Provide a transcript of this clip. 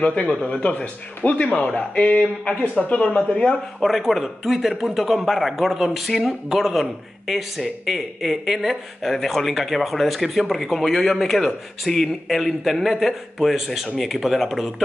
Lo tengo todo. Entonces, última hora. Aquí está todo el material. Os recuerdo, twitter.com/gordonseen, Gordon S-E-E-N. Dejo el link aquí abajo en la descripción porque como yo ya me quedo sin el internet, pues eso, mi equipo de la productora.